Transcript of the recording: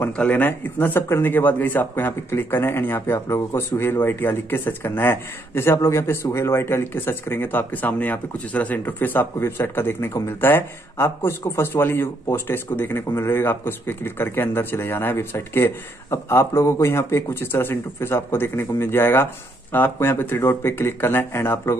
Open कर लेना है। इतना सब करने के बाद गाइस आपको यहाँ पे क्लिक करना है एंड यहाँ पे आप लोगों को सुहेल YTR लिख के सर्च करना है। जैसे आप लोग यहाँ पे सुहेल YTR लिख के सर्च करेंगे तो आपके सामने यहाँ पे कुछ इस तरह से इंटरफेस आपको वेबसाइट का देखने को मिलता है। आपको इसको फर्स्ट वाली जो पोस्ट है इसको देखने को मिल रही है, आपको इस पर क्लिक करके अंदर चले जाना है वेबसाइट के। अब आप लोगों को यहाँ पे कुछ इस तरह से इंटरफेस आपको देखने को मिल जाएगा। आपको यहाँ पे 3 डॉट पे क्लिक करना है एंड आप लोग।